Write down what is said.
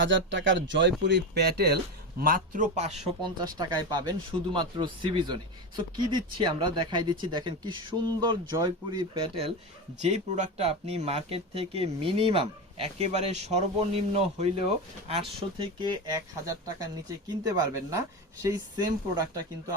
হাজার টাকার জয়পুরি প্যাটেল মাত্র 550 টাকায় পাবেন শুধুমাত্র সিবিজনে। সো কি দিচ্ছি আমরা দেখাই দিচ্ছি। দেখেন কি সুন্দর জয়পুরি প্যাটেল, যেই প্রোডাক্টটা আপনি মার্কেট থেকে মিনিমাম একেবারে সর্বনিম্ন হইলেও 800 থেকে 1000 টাকার নিচে কিনতে পারবেন না, সেই সেম প্রোডাক্টটা কিন্তু।